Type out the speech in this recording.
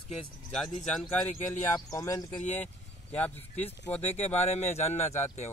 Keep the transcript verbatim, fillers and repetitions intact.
इसके ज़्यादा जानकारी के लिए आप कमेंट करिए कि आप किस पौधे के बारे में जानना चाहते हो।